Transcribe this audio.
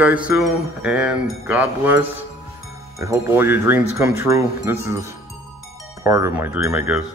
Guys soon, and God bless. I hope all your dreams come true. This is part of my dream, I guess.